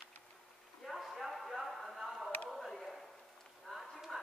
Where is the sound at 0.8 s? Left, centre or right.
Centre.